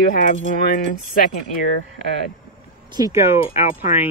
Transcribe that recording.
You have one second year Kikko Alpine.